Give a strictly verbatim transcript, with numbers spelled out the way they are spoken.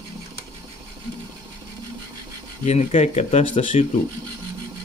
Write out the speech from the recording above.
Γενικά η κατάστασή του.